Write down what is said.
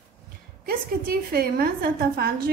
Qu'est-ce que tu fais؟ ماذا تفعل؟ Je.